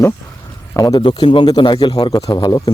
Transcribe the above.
আমাদের দক্ষিণবঙ্গে তো নারকেল হওয়ার কথা ভালো, কিন্তু।